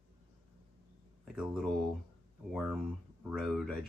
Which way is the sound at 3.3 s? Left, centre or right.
Centre.